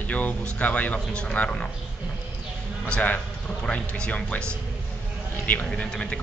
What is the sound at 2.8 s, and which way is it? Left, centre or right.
Speech, centre.